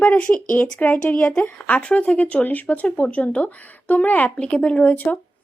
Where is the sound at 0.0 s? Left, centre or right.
Left.